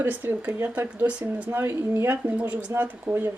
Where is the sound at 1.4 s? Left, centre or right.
Right.